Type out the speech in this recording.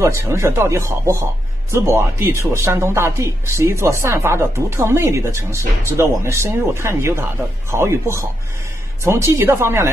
座城市到底好不好？淄博啊，地处山东大地，是一座散发着独特魅力的城市，值得我们深入探究它的好与不好。从积极的方面来。